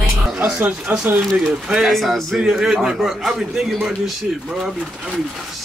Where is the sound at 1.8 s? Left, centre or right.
Centre.